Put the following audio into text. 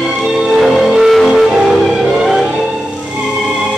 (no speech)